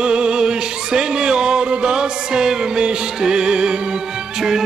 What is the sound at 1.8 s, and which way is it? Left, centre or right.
Music, right.